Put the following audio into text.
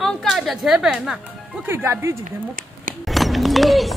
Nke abịaja ebe na nwoke ga-abịa ijide m.